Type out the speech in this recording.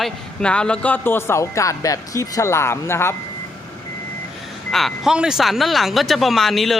นะครับแล้วก็ตัวเสากาดแบบคีบฉลามนะครับ อ่ะห้องโดยสารด้านหลังก็จะประมาณนี้เลย